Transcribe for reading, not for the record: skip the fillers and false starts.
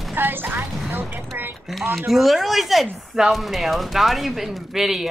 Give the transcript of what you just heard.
Because I'm no different on the You literally said thumbnails, not even videos.